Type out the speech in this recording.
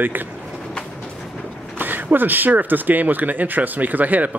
Wasn't sure if this game was going to interest me because I had it